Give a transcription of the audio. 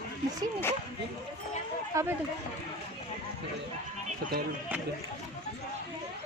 Di sini kok. Apa itu? Saya tanya dulu.